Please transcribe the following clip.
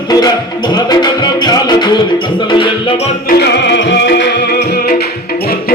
మాదక ద్రవ్యాల జోలికసలు ఎల్లవద్దురా. వద్దు.